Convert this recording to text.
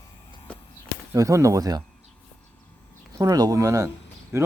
여기 손 넣어보세요. 손을 넣어보면은.